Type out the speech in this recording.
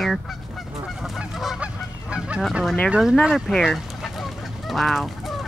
Uh-oh, and there goes another pair. Wow.